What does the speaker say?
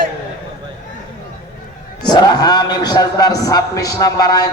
সূরা হামিম সাজদার 26 নম্বর আয়াত।